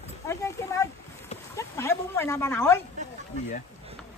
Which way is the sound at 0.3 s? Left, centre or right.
Centre.